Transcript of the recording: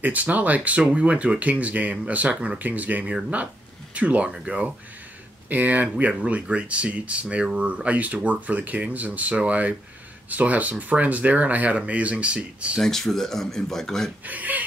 It's not like, so we went to a Kings game, a Sacramento Kings game here not too long ago, and we had really great seats, and I used to work for the Kings, and so I still have some friends there, and I had amazing seats. Thanks for the invite. Go ahead.